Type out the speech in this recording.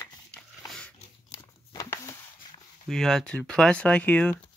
We have to press right here.